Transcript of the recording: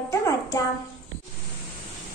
മാറ്റാം.